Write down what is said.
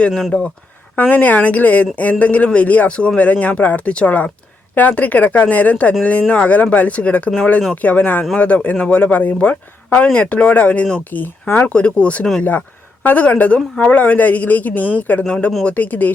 എന്നുണ്ടോ? അങ്ങനെയാണെങ്കിൽ എന്തെങ്കിലും വലിയ അസുഖം വരാൻ ഞാൻ പ്രാർത്ഥിച്ചോളാം. രാത്രി കിടക്കാൻ നേരം തന്നിൽ നിന്നും അകലം പാലിച്ച് കിടക്കുന്നവളെ നോക്കി അവൻ ആത്മകഥ എന്ന പോലെ പറയുമ്പോൾ അവൾ ഞെട്ടലോടെ അവനെ നോക്കി. ആൾക്കൊരു കൂസലുമില്ല. അത് കണ്ടതും അവൾ അവന്റെ അരികിലേക്ക് നീങ്ങിക്കിടന്നുകൊണ്ട് മുഖത്തേക്ക്.